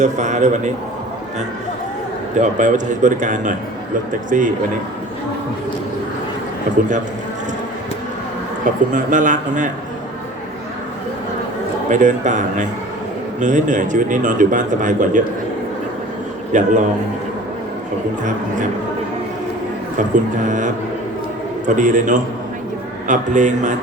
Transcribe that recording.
อฟ้าด้วยวันนี้ นะ เดี๋ยวออกไปว่าจะใช้บริการหน่อยรถแท็กซี่วันนี้ ขอบคุณครับ ขอบคุณมากน่ารักนะแม่ ไปเดินป่าไง เหนื่อยเหนื่อยชีวิตนี้นอนอยู่บ้านสบายกว่าเยอะ อยากลอง ขอบคุณครับครับ ขอบคุณครับ พอดีเลยเนาะ อัพเพลงมา